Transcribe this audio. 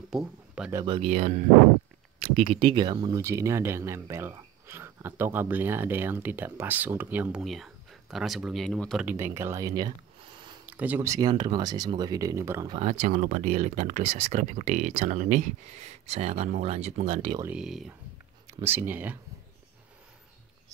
Pada bagian gigi 3 menuju ini ada yang nempel atau kabelnya ada yang tidak pas untuk nyambungnya, karena sebelumnya ini motor di bengkel lain ya. Oke, cukup sekian, terima kasih, semoga video ini bermanfaat. Jangan lupa di like dan klik subscribe, ikuti channel ini. Saya akan mau lanjut mengganti oli mesinnya ya.